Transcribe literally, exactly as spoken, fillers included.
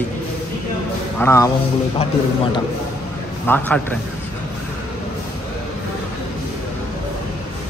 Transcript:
ஆனால் அவன் உங்களுக்கு காட்டியிருக்க மாட்டான், நான் காட்டுறேன்.